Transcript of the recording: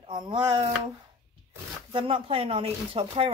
On low, because I'm not planning on eating until probably.